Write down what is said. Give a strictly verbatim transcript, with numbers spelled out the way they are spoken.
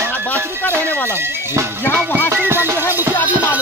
बासरी का रहने वाला हूँ। यहाँ वहाँ से भी बंदे हैं, मुझे अभी मालूम।